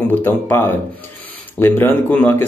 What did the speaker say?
Com o botão Power. Lembrando que o Nokia